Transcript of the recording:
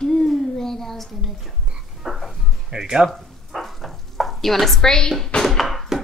Ooh, and I was going to drop that. There you go. You want to spray?